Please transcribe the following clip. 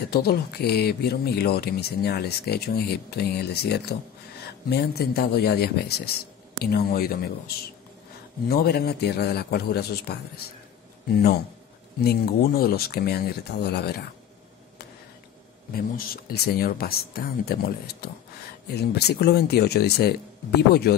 Todos los que vieron mi gloria y mis señales que he hecho en Egipto y en el desierto, me han tentado ya 10 veces y no han oído mi voz. No verán la tierra de la cual juré a sus padres. No, ninguno de los que me han irritado la verá. Vemos el Señor bastante molesto. El versículo 28 dice: vivo yo,